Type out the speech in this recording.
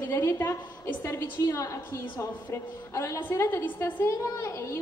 Solidarietà e star vicino a chi soffre. Allora, la serata di stasera, e io